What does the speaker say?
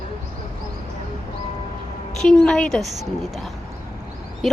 킹마이더스입니다.